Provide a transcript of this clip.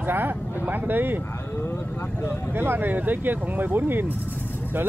Giá đừng bán ở đây. Cái loại này ở dưới kia khoảng 14.000 trở.